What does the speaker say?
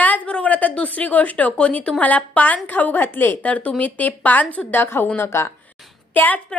त्याचबरोबर आता दुसरी गोष्ट, कोणी तुम्हाला पान खाऊ घातले तर तुम्ही ते पान सुद्धा खाऊ नका. त्याच.